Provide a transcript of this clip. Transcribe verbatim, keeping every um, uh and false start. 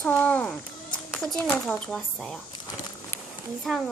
엄청 푸짐해서 좋았어요. 이상으로.